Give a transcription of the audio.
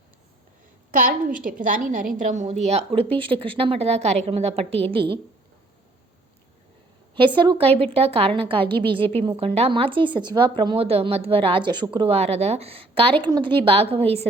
ಕಾರಣವಿಷ್ಟೇ, ಪ್ರಧಾನಿ ನರೇಂದ್ರ ಮೋದಿಯ ಉಡುಪಿ ಶ್ರೀ ಕೃಷ್ಣ ಮಠದ ಕಾರ್ಯಕ್ರಮದ ಪಟ್ಟಿಯಲ್ಲಿ ಹೆಸರು ಕೈಬಿಟ್ಟ ಕಾರಣಕ್ಕಾಗಿ ಬಿಜೆಪಿ ಮುಖಂಡ, ಮಾಜಿ ಸಚಿವ ಪ್ರಮೋದ್ ಮಧ್ವರಾಜ್ ಶುಕ್ರವಾರದ ಕಾರ್ಯಕ್ರಮದಲ್ಲಿ ಭಾಗವಹಿಸದೆ.